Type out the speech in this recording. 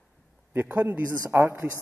Wir können dieses arglichst